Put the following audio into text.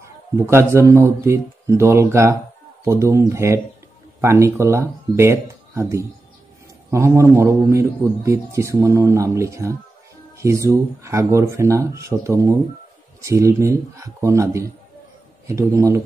বোকাত জন্মা উদ্ভিদ দলগাহ, পদুম, ভেট, পানীকলা, বেত আদি। অসমৰ মৰুভূমিৰ উদ্ভিদ কিছুমানৰ নাম লিখা। সিজু, সাগৰ ফেনা, শতমূল, ঝিলমিল, আকন আদি। এইটো তোমালোক।